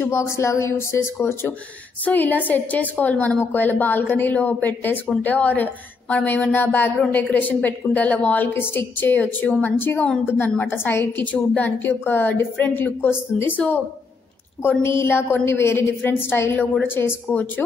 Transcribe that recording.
Box లాగా use చేసుకోవచ్చు. So ఇలా సెట్ చేసుకోవాలి మనం. ఒకవేళ బాల్కనీలో పెట్టేసుకుంటే ఆర్ మనం ఏమన్నా బ్యాక్గ్రౌండ్ డెకరేషన్ పెట్టుకుంటే అలా వాల్కి స్టిక్ చేయొచ్చు, మంచిగా ఉంటుంది అనమాట. సైడ్కి చూడడానికి ఒక డిఫరెంట్ లుక్ వస్తుంది. సో కొన్ని ఇలా కొన్ని వేరే డిఫరెంట్ స్టైల్లో కూడా చేసుకోవచ్చు.